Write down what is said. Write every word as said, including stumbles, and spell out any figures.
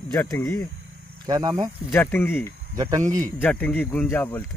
जटंगी। क्या नाम है? जटंगी। जटंगी। जटंगी गुंजा बोलते।